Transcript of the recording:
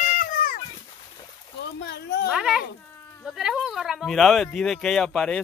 Cómalo. ¿No quieres jugo, Ramón? Mira, ve, dice que ella parece.